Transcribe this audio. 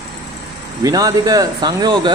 විනාදික සංයෝග.